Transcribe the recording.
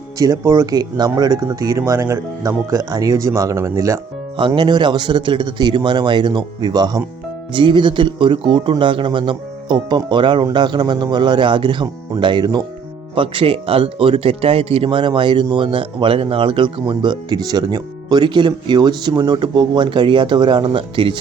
ചിലപ്പോഴൊക്കെ നമ്മളെടുക്കുന്ന തീരുമാനങ്ങൾ നമുക്ക് അനുയോജ്യമാകണമെന്നില്ല. അങ്ങനെ ഒരു അവസരത്തിലെടുത്ത തീരുമാനമായിരുന്നു വിവാഹം. ജീവിതത്തിൽ ഒരു കൂട്ടുണ്ടാകണമെന്നും ഒപ്പം ഒരാൾ ഉണ്ടാകണമെന്നുമുള്ള ഒരു ആഗ്രഹം ഉണ്ടായിരുന്നു. പക്ഷേ അത് ഒരു തെറ്റായ തീരുമാനമായിരുന്നുവെന്ന് വളരെ നാളുകൾക്ക് മുൻപ് തിരിച്ചറിഞ്ഞു. ഒരിക്കലും യോജിച്ച് മുന്നോട്ട് പോകുവാൻ കഴിയാത്തവരാണെന്ന്.